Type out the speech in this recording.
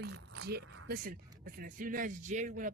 Listen, as soon as Jerry went up.